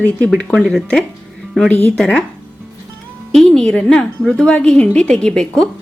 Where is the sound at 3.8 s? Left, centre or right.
Centre.